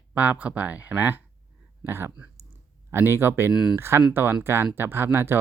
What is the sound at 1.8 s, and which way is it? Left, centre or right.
Speech, right.